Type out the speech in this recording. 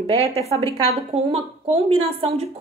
Beta é fabricado com uma combinação de